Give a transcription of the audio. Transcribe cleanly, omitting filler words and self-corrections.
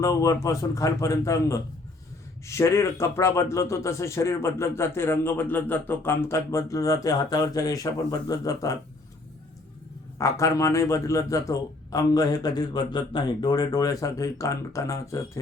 वरपासून खालपर्यंत अंग. शरीर कपडा बदलतो तसं शरीर बदलत जाते, रंग बदलत जातो, कामकाज बदलत जाते, हातावरच्या रेषा पण बदलत जातात, आकारमानही बदलत जातो. अंग हे कधीच बदलत नाही. डोळे डोळ्यासारखे, कान कानाचं.